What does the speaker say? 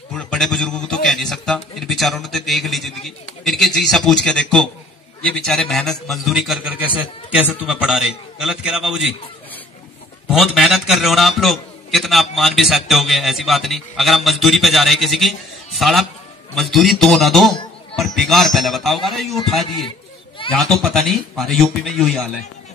बड़े बुजुर्गों को तो कह नहीं सकता, इन बेचारों ने तो देख ली जिंदगी। इनके जी से पूछ के देखो, ये बेचारे मेहनत मजदूरी कर कर कैसे कैसे तुम्हें पढ़ा रहे। गलत कह रहा बाबूजी? बहुत मेहनत कर रहे हो ना आप लोग, कितना अपमान भी सहते होगे, ऐसी बात नहीं। अगर हम मजदूरी पे जा रहे हैं किसी की, साला मजदूरी दो ना दो, पर बिगाड़ पहले बताओ, अरे यू उठा दिए। यहाँ तो पता नहीं, हमारे यूपी में यूं ही हाल है।